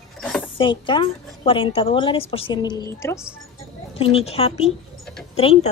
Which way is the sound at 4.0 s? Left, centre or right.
Left.